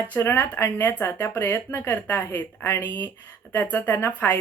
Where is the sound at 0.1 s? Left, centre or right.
Left.